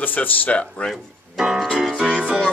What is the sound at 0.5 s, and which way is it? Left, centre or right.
Speech, left.